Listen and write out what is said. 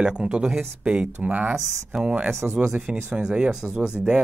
Olha, com todo respeito, mas então essas duas definições aí, essas duas ideias.